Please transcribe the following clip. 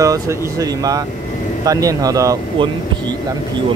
是1408单电头的纹皮蓝皮纹。